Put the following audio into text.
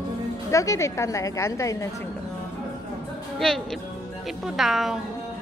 여기도 있단다. 여기 앉아있는 친구. 얘 이쁘다.